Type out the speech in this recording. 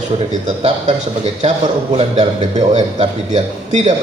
Sudah ditetapkan sebagai cabor unggulan dalam DBON, tapi dia tidak.